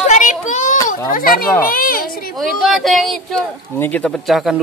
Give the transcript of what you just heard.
2000. Terusan ini 1000. Oh, itu ada yang hijau. Ini kita pecahkan dulu.